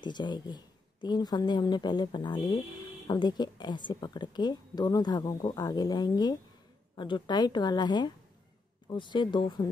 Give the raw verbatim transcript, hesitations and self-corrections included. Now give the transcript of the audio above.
जाएगी। तीन फंदे हमने पहले बना लिए। अब देखिए ऐसे पकड़ के दोनों धागों को आगे लाएंगे और जो टाइट वाला है उससे दो फंदे।